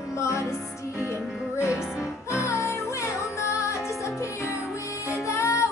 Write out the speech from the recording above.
Modesty and grace. I will not disappear without.